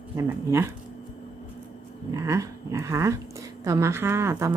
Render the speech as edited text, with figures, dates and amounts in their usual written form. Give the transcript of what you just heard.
ได้แบบนี้นะ นะคะ ต่อมาค่ะต่อมา